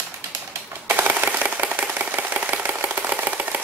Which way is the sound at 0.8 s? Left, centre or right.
Right.